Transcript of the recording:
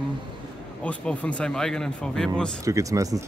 Ausbau von seinem eigenen VW-Bus. So geht's meistens.